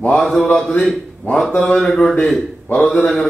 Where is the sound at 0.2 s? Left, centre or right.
Centre.